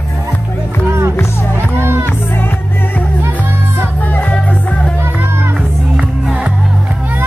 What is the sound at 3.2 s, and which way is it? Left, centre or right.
Music, right.